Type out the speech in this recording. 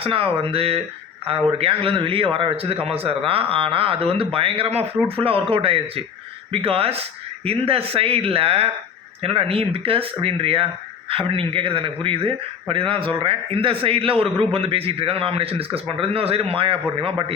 ரசனாவை வந்து ஒரு கேங்லேருந்து வெளியே வர வச்சது கமல் சார் தான். ஆனால் அது வந்து பயங்கரமாக ஃப்ரூட்ஃபுல்லாக ஒர்க் அவுட் ஆயிடுச்சு. Because இந்த சைடில் என்னடா நீ because அப்படின்றியா அப்படின்னு நீங்கள் கேட்குறது எனக்கு புரியுது. பட் இதெல்லாம் சொல்கிறேன். இந்த சைடில் ஒரு குரூப் வந்து பேசிகிட்டு இருக்காங்க, நாமினேஷன் டிஸ்கஸ் பண்ணுறது. இன்னொரு சைடு மாயா பூர்ணிமா. பட்.